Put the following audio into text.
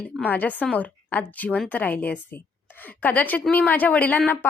माझ्यासमोर आज जिवंत राहिले असते. कदाचित मी माझ्या वडिलांना.